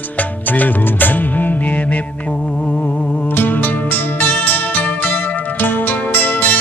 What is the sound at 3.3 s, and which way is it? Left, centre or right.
Music, left.